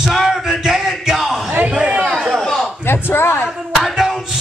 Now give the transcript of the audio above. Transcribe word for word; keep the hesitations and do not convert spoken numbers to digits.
Serve a dead God. Amen. That's right. I don't.